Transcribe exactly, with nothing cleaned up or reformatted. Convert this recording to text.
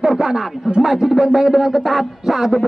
Kanan masih dibayang-bayang dengan ketat. Satu.